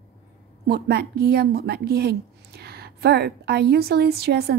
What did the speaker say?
Một bạn ghi âm, một bạn ghi hình. Verb are usually stressed on.